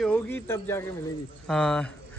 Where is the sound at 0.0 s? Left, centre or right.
Centre.